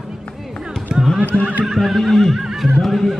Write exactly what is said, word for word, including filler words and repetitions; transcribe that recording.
Sangat cantik tadi kembali di.